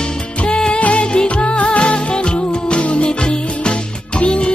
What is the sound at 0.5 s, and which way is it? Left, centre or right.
Music, left.